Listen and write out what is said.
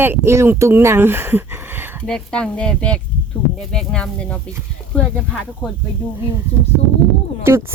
กอีลุงตุงนัง แบกตั้งได้แบกถุงได้แบกน้ำได้เนาะไป เพื่อจะพาทุกคนไปดูวิวสูงๆเนาะ จุด